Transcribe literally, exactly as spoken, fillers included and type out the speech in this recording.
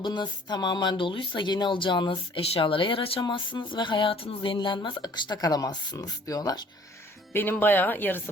Dolabınız tamamen doluysa yeni alacağınız eşyalara yer açamazsınız ve hayatınız yenilenmez, akışta kalamazsınız diyorlar. Benim bayağı yarısı.